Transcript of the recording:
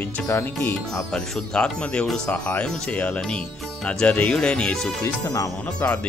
జీవించటానికి ఆ పరిశుద్ధాత్మ దేవుడు సహాయము చేయాలని నజరేయుడైన యేసుక్రీస్తు నామమున ప్రార్థిస్తున్నాము.